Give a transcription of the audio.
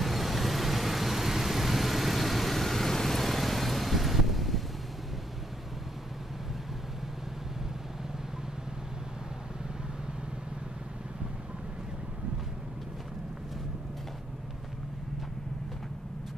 (no speech)